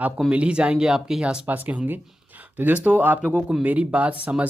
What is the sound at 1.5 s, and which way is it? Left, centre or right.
Speech, right.